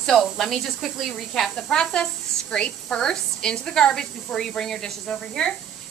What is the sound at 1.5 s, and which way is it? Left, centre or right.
A woman's voice, centre.